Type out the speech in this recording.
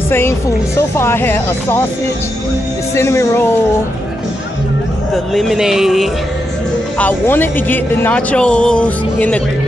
Same food. So far I had a sausage, the cinnamon roll, the lemonade. I wanted to get the nachos in the